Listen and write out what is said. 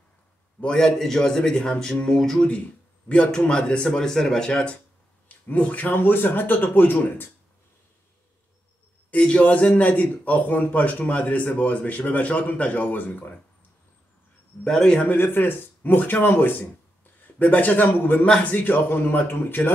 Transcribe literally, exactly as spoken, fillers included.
باید اجازه بدی همچین موجودی بیاد تو مدرسه بالای سر بچت؟ محکم وایسا حتی تا پای جونت. اجازه ندید آخوند پاش تو مدرسه باز بشه، به بچه‌هاتون تجاوز می‌کنه. برای همه بفرست، محکم هم وایسین. به بچت هم بگو به محضی که آخوند اومد تو کلاس.